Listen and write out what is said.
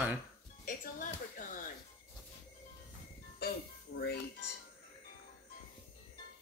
It's a leprechaun. Oh, great.